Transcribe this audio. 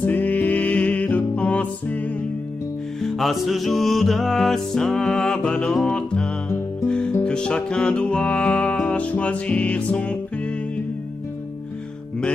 C'est de penser à ce jour de Saint-Valentin que chacun doit choisir son père. Mais